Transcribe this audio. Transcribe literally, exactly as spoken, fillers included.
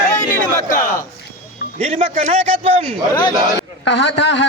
నీలిమక్క, నీలిమక్క నాయకత్వం. कहा था।